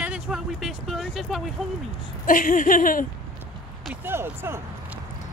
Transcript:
That's why we best buds. That's why we homies. We thugs, huh?